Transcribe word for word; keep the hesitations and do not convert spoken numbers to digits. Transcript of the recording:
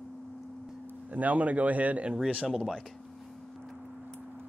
And now I'm gonna go ahead and reassemble the bike.